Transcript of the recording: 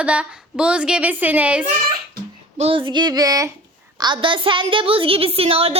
Da buz gibisiniz. Buz gibi. Ada sen de buz gibisin orada.